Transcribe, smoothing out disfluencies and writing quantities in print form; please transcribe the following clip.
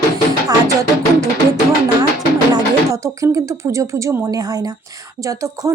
আর যতক্ষণ ধূপের ধোঁয়া না লাগে ততক্ষণ কিন্তু পুজো পুজো মনে হয় না। যতক্ষণ।